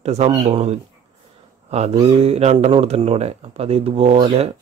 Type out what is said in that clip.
സംഭവമാണത്. അത് രണ്ടെണ്ണം കൊടുത്തിട്ടുണ്ട് ഇവിടെ. അപ്പം അത് ഇതുപോലെ.